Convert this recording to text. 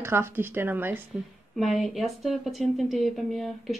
Traf dich denn am meisten? Meine erste Patientin, die bei mir gestorben